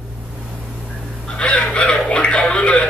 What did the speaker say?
Bueno, un saludo.